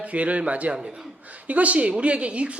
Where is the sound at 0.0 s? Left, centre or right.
Right.